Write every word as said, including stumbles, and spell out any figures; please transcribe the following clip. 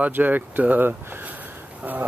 Project. Uh, uh,